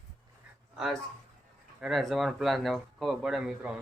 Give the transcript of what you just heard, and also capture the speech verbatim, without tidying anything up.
આજ ઘરે જવાનો પ્લાન, ખબર પડે મિત્રો.